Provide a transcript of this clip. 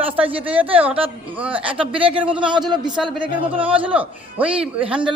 রাস্তায় যেতে যেতে হঠাৎ একটা ব্রেকের মতন আওয়াজ হলো, বিশাল ব্রেকের মতন আওয়াজ হলো। ওই হ্যান্ডেল।